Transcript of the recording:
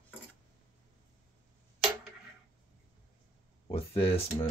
With this